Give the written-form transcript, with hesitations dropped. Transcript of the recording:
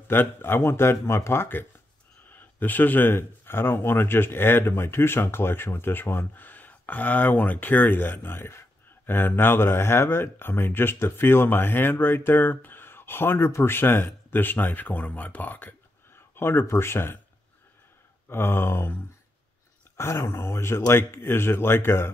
That I want that in my pocket. This isn't, I don't want to just add to my Tuson collection with this one. I want to carry that knife. And now that I have it, I mean, just the feel in my hand right there, 100% this knife's going in my pocket. 100%. I don't know. Is it like a